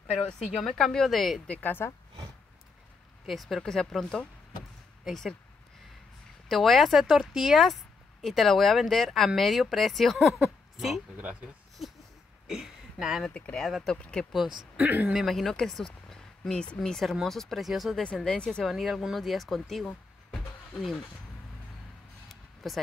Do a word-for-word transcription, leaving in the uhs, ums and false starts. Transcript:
Pero si yo me cambio de, de casa, que espero que sea pronto, ahí se- te voy a hacer tortillas y te la voy a vender a medio precio. ¿Sí? No, gracias. Nada, no te creas, vato, porque pues me imagino que sus, mis, mis hermosos, preciosos descendencias se van a ir algunos días contigo. Y pues.